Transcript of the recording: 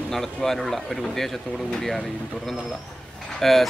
നടത്തുവാനുള്ള ഒരു ഉദ്ദേശത്തോടു കൂടിയാണ് ഈ തുടർന്നുള്ള.